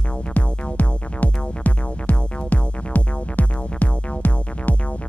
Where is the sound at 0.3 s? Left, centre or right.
Left.